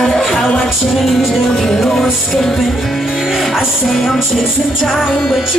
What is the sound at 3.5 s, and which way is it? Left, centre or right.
Music, centre.